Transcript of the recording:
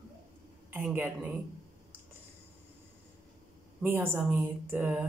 engedni? Mi az, amit